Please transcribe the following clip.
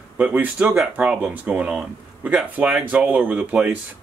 But we've still got problems going on. We got flags all over the place.